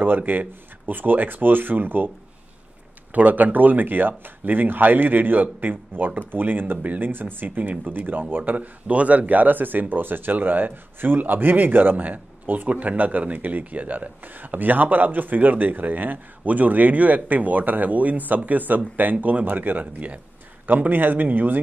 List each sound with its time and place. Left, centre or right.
0.0 s a man's voice: right
3.1 s a man's voice: right